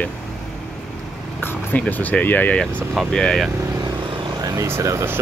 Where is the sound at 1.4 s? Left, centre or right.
Left.